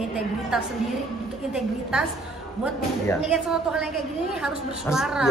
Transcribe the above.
Integritas sendiri, integritas buat melihat sesuatu hal yang kayak gini harus bersuara.